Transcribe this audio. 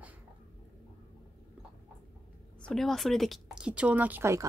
それはそれで貴重な機会か。